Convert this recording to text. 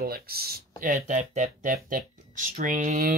Extreme.